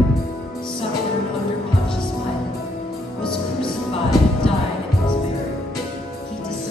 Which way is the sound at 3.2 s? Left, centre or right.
Centre.